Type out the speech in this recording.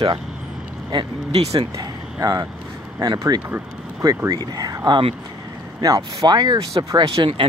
Decent and a pretty quick read. Now, fire suppression and